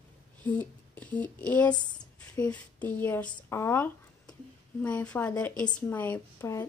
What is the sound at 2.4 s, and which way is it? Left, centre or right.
A woman's voice, centre.